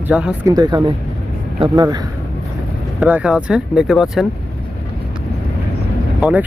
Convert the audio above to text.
জাহাজ কিন্তু এখানে আপনার রাখা আছে, দেখতে পাচ্ছেন। অনেক।